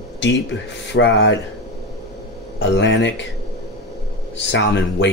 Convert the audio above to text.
Deep fried Atlantic salmon.